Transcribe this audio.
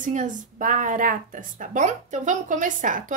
Baratas, tá bom? Então vamos começar. Tô